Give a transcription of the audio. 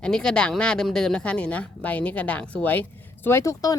อันนี้กระด่างหน้าเดิมๆนะคะนี่นะใบนี้กระด่างสวย สวยทุกต้น